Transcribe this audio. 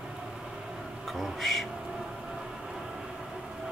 Gosh.